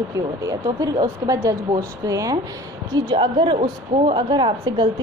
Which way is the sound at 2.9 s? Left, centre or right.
Right.